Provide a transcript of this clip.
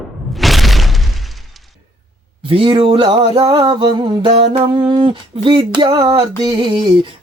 వీరులారా వందనం విద్యార్థి.